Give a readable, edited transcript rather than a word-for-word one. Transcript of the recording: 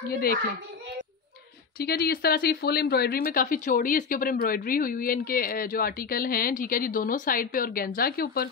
ये देख लें, ठीक है जी। इस तरह से ये फुल एम्ब्रॉयडरी में काफ़ी चौड़ी इसके ऊपर एम्ब्रॉयडरी हुई हुई है इनके जो आर्टिकल हैं, ठीक है जी, दोनों साइड पे और गेंजा के ऊपर।